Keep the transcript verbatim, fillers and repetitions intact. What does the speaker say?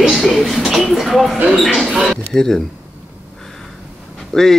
This is King's Cross. You're hidden. Whee!